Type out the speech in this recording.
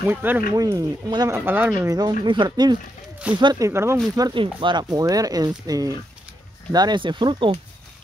Muy, ¿cómo se llama la palabra? Me olvidó, muy fértil, perdón, muy fértil para poder dar ese fruto.